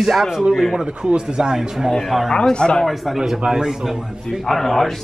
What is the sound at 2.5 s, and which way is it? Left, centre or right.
Speech, left.